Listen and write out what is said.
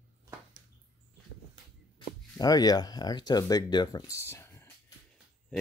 Oh yeah, I can tell a big difference.